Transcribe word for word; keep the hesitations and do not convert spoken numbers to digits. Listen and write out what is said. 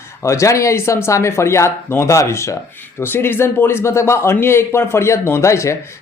અજાણ્યા ઈસમ સામે ફરિયાદ નોંધાવી છે. તો C division police મથકમાં અન્ય એક પણ ફરિયાદ નોંધાઈ છે.